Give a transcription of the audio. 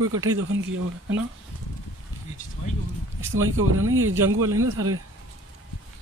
इकट्ठे ही दफन किया हुआ है ना? ये इज्तिमाई कब्र है ना, ये जंग वाले ना सारे।